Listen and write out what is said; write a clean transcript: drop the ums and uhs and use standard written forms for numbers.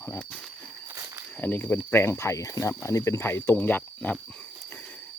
นะครับ อันนี้ก็เป็นแปลงไผ่นะครับ อันนี้เป็นไผ่ตรงยักษ์นะครับ